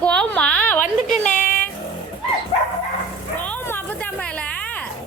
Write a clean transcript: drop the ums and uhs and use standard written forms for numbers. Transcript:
கோவமா வந்துட்டேனே. கோவமா அப்பதான் மேல.